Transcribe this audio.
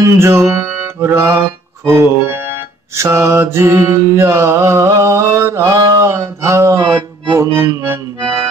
রাখো সাজিয়া রাধার।